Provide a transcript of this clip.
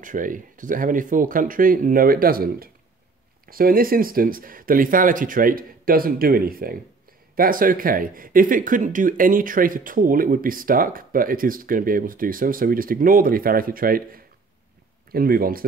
Country. Does it have any full country? No, it doesn't. So in this instance, the lethality trait doesn't do anything. That's okay. If it couldn't do any trait at all, it would be stuck, but it is going to be able to do some, so we just ignore the lethality trait and move on to the